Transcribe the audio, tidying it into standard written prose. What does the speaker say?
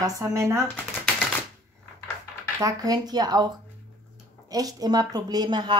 Wassermänner, da könnt ihr auch echt immer Probleme haben.